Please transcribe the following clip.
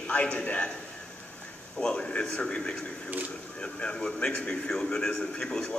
I did that. Well, it certainly makes me feel good. And what makes me feel good is that people's